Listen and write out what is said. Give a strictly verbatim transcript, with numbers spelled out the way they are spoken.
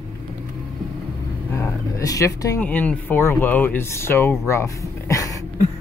Uh, shifting in four low is so rough.